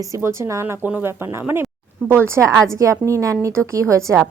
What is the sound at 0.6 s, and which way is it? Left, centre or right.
A woman's voice, right.